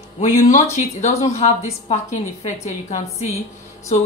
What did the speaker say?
When you notch it, it doesn't have this packing effect here, you can see. So